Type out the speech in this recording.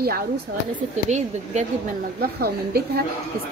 عروسه ولا ست بيت بتجدد من مطبخها ومن بيتها.